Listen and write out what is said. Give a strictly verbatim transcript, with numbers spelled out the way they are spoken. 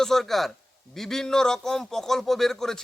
সরকার বিভিন্ন রকম প্রকল্প বের করেছে।